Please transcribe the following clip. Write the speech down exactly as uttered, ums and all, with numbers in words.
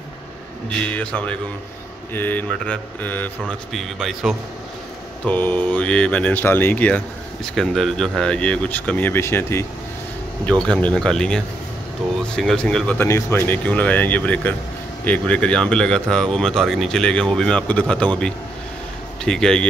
जी अस्सलाम वालेकुम। ये इन्वर्टर है फ्रोनक्स पी वी बाईस सौ। तो ये मैंने इंस्टॉल नहीं किया, इसके अंदर जो है ये कुछ कमियाँ पेशियाँ थी जो कि हमने निकाली हैं। तो सिंगल सिंगल पता नहीं इस भाई ने क्यों लगाया है ये ब्रेकर। एक ब्रेकर यहाँ पे लगा था, वो मैं तार के नीचे ले गया, वो भी मैं आपको दिखाता हूँ अभी, ठीक है। ये।